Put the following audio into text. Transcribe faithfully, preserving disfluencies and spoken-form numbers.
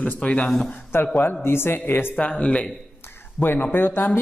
Lo estoy dando, tal cual dice esta ley. Bueno, pero también